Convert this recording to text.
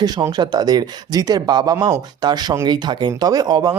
সংসার তাদের। জিতের বাবা মাও তার সঙ্গেই থাকেন। তবে অবাঙালি।